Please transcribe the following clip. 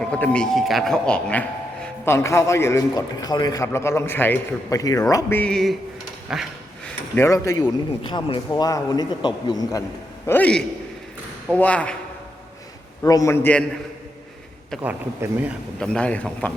ก็จะมีคีย์การ์ดเข้าออกนะ ตอนเข้าก็อย่าลืมกดเข้าด้วยครับ แล้วก็ต้องใช้ไปที่ล็อบบี้นะ เดี๋ยวเราจะอยู่นี่ถึงค่ำเลยเพราะว่าวันนี้จะตบยุงกัน เฮ้ย เพราะว่า ลมมันเย็น แต่ก่อนคุณเป็นไหมอ่ะผมจำได้เลยสองฝั่ง